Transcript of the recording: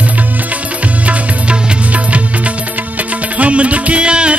हम दुखिया।